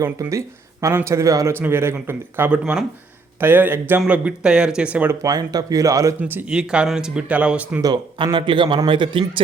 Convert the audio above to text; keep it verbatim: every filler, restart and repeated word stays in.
ఉంటుంది, మనం చదివే ఆలోచన వేరేగా ఉంటుంది. కాబట్టి మనం తయారు ఎగ్జామ్లో బిట్ తయారు చేసేవాడు పాయింట్ ఆఫ్ వ్యూలో ఆలోచించి ఈ కారణం నుంచి బిట్ ఎలా వస్తుందో అన్నట్లుగా మనమైతే థింక్.